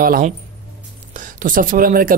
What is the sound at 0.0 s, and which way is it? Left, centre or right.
Speech, right.